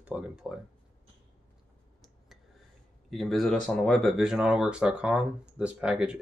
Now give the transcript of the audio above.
Plug and play. You can visit us on the web at visionautoworks.com. This package